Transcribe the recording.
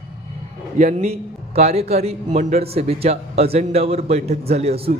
यांनी कार्यकारी मंडळ सभेच्या अजेंडावर बैठक झाली असून.